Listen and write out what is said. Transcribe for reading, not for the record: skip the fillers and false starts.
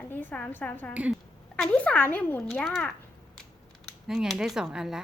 อันที่สามสามสาม อันที่สามเนี่ยหมุนยาก นั่นไงได้สองอันละ